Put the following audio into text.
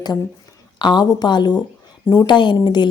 ఆవు పాలు, 108.